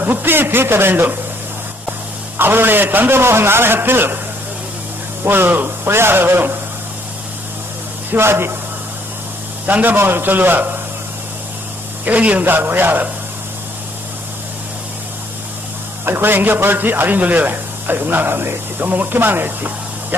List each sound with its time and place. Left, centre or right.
0.0 s a man's voice: right
2.3 s a man's voice: right
5.2 s a man's voice: right
8.1 s speech: right
9.7 s speech: right
9.9 s a man's voice: right
12.0 s speech: right
12.4 s a man's voice: right
16.1 s speech: right